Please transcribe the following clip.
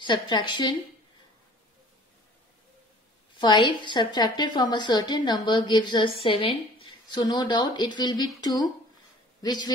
Subtraction. 5 subtracted from a certain number gives us 7. So no doubt it will be 2, which